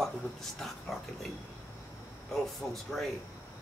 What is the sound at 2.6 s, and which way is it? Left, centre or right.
Speech, centre.